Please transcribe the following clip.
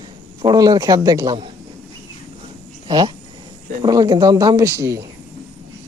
পটলের ক্ষেত দেখলাম। হ্যাঁ, পটলের কিন্তু দাম বেশি।